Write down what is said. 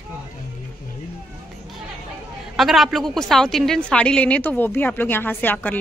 अगर आप लोगों को साउथ इंडियन साड़ी लेनी है तो वो भी आप लोग यहाँ से आकर।